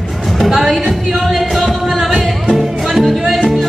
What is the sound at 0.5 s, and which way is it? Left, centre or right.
Music, centre.